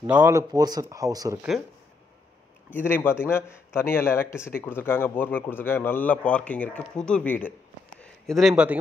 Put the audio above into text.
4 portion house இருக்குது. இதுலேயும் பார்த்தீங்கன்னா தனியாக எலக்ட்ரிசிட்டி கொடுத்துருக்காங்க, போர்வெல் கொடுத்துருக்காங்க, நல்ல பார்க்கிங் இருக்குது, புது வீடு. இதுலேயும் பார்த்தீங்கன்னா.